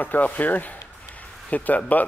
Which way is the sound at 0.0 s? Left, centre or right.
Left.